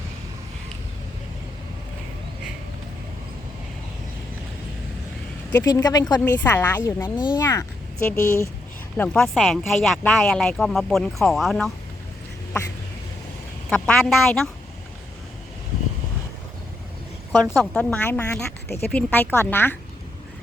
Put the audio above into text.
เจพินก็เป็นคนมีสาระอยู่นะเนี่ย เจดี หลวงพ่อแสงใครอยากได้อะไรก็มาบนขอเอาเนาะ ไป กลับบ้านได้เนาะ คนส่งต้นไม้มาแล้วเดี๋ยวเจพินไปก่อนนะ